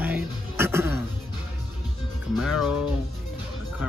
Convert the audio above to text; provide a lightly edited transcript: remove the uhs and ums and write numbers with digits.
Camaro. I can't